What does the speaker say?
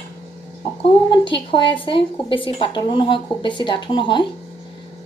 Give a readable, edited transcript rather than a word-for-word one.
অকণমান ঠিক হৈ আছে, খুব বেছি পাতলো নহয়, খুব বেছি ডাঠো নহয়।